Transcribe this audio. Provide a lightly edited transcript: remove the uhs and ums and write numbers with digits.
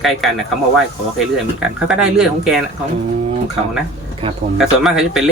ล้ๆกันนะเขามาไหว้ขอแกเรื่อยเหมือนกันเขาก็ได้เรื่อยของแกนะของเขานะ ครับผม แต่ส่วนมากเขาจะเป็น